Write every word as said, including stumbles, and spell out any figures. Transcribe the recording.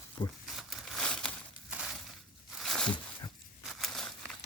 ปุ่น นี่ครับ